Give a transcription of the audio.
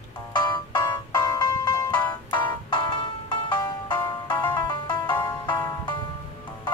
(no speech)